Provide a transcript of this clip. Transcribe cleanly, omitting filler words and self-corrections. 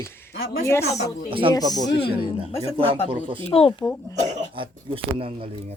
Ah, basta mapabuti. Basta mapabuti si Rina. Basta Yan po ang purpose Opo. at gusto ng Kalingap.